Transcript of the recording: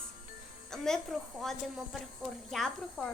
А ми проходимо паркур. Я проходжу.